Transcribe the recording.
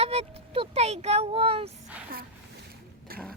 Nawet tutaj gałązka. Tak.